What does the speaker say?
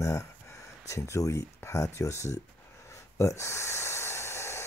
那请注意，它就是。